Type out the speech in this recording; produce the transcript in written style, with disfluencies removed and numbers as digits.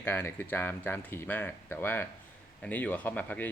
การเนี่ยคือจามจามถี่มาก แต่ว่าอันนี้อยู่กับเขามาพัก